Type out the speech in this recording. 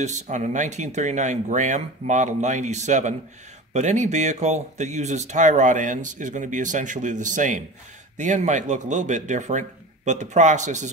This on a 1939 Graham Model 97, but any vehicle that uses tie rod ends is going to be essentially the same. The end might look a little bit different, but the process is